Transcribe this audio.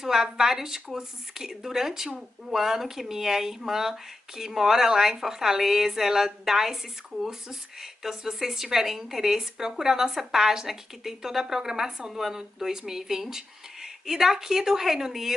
Há vários cursos que durante o ano que minha irmã, que mora lá em Fortaleza, ela dá esses cursos. Então, se vocês tiverem interesse, procura a nossa página aqui, que tem toda a programação do ano 2020. E daqui do Reino Unido,